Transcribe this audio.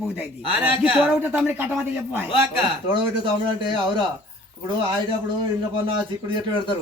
ఈ తోడబుట్టిన తమ్ముడి కట్టమతే చెప్పు. తోడబెట్టే తమ్ముడు అంటే అవురా, ఇప్పుడు ఆయనప్పుడు ఇంట్లో పన్న చిక్కుడు చెట్లు పెడతారు.